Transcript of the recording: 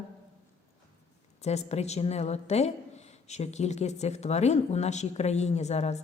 Це спричинило те, що кількість цих тварин у нашій країні зараз.